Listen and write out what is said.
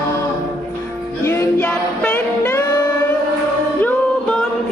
ยืนหยัดเป็นหนึ่งอยู่บน